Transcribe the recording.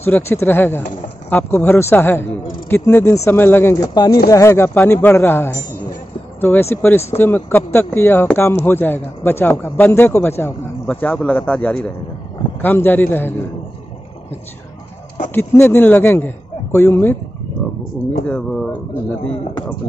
सुरक्षित रहेगा, आपको भरोसा है? कितने दिन समय लगेंगे? पानी रहेगा, पानी बढ़ रहा है, तो ऐसी परिस्थितियों में कब तक यह काम हो जाएगा बचाव का, बंधे को बचाव का? बचाव को लगातार जारी रहेगा, काम जारी रहेगा। अच्छा, कितने दिन लगेंगे, कोई उम्मीद? अब उम्मीद, अब नदी अपने।